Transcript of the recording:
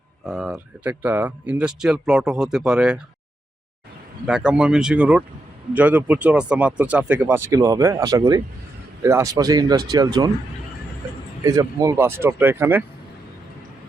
আর এটা একটা ইন্ডাস্ট্রিয়াল প্লটও হতে পারে। ঢাকা ময়মনসিংহ রোড, জয়দেবপুর চৌরাস্তা মাত্র 4 থেকে 5 কিলো হবে আশা করি। এর আশপাশে ইন্ডাস্ট্রিয়াল জোন। এই যে মূল বাস স্টপটা এখানে।